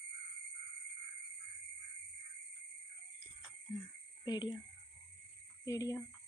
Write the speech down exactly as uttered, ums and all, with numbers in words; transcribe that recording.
പേടിയാ, പേടിയാ.